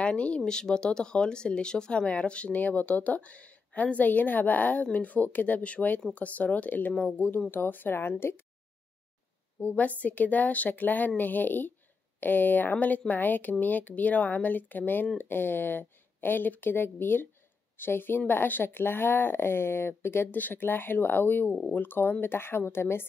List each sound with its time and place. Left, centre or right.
0.0 s a woman's voice: left
9.6 s a woman's voice: left